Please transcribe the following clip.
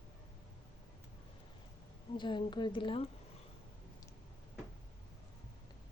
Join করে দিলাম।